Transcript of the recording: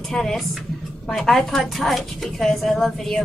Tennis, my iPod Touch because I love video.